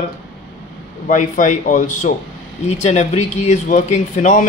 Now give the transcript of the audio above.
Wi-Fi also. Each and every key is working phenomenal.